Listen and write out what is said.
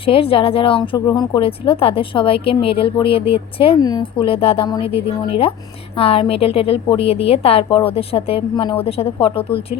শেষ যারা যারা অংশগ্রহণ করেছিল তাদের সবাইকে মেডেল পরিয়ে দিচ্ছে স্কুলের দাদামণি দিদিমণিরা। আর মেডেল টেডেল পরিয়ে দিয়ে তারপর ওদের সাথে ফটো তুলছিল।